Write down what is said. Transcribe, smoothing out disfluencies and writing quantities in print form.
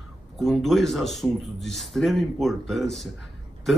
Com dois assuntos de extrema importância,